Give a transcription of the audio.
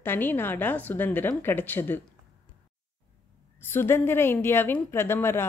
தனி நாடாக சுதந்திரம் கிடைச்சது. சுதந்திர இந்தியாவின் பிரதமராக.